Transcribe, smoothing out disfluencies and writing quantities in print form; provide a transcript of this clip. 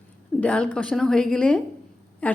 ডাল কষানো হয়ে গেলে।